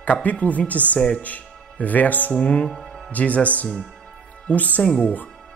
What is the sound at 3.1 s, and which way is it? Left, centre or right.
Speech, left.